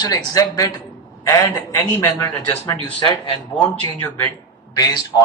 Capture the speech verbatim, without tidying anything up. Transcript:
Your exact bid and any manual adjustment you set and won't change your bid based on.